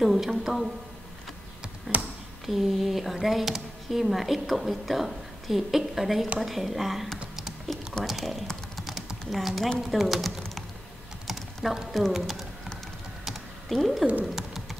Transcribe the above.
Từ trong câu. Đấy. Thì ở đây khi mà x cộng với 的 thì x ở đây có thể là danh từ, động từ, tính từ.